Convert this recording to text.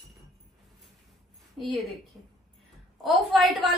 ये देखिए of white वाले।